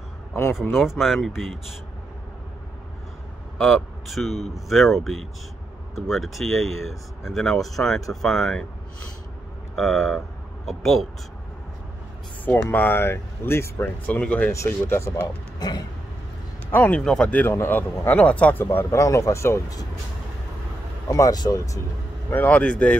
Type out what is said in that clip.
I went from North Miami Beach up to Vero Beach, where the TA is, and then I was trying to find a bolt for my leaf spring. So let me go ahead and show you what that's about. I don't even know if I did on the other one. I know I talked about it, but I don't know if I showed it to you. I might have showed it to you. Man, all these days.